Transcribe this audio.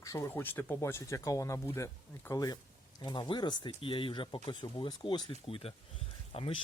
Якщо ви хочете побачити, яка вона буде, коли вона виросте, і я її вже покосю, обов'язково слідкуйте. А ми